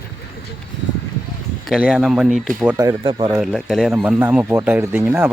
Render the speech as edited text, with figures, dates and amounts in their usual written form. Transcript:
கல்யாணம் பண்ணிட்டு ஃபோட்டோ எடுத்தால் பரவாயில்ல, கல்யாணம் பண்ணாமல் ஃபோட்டோ எடுத்தீங்கன்னா.